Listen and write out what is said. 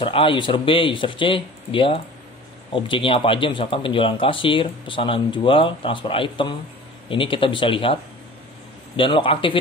A, user B, user C, dia objeknya apa aja, misalkan penjualan kasir, pesanan jual, transfer item. Ini kita bisa lihat. Dan log aktivitas.